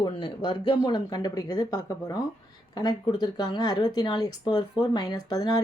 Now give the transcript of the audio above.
1 வர்க்கமூலம் கண்டுபிடிக்கிறது பார்க்க போகிறோம். கணக்கு கொடுத்துருக்காங்க. 64 x power 4 minus 16.